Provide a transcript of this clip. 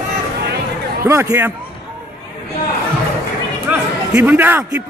Come on, Cam. Keep him down. Keep.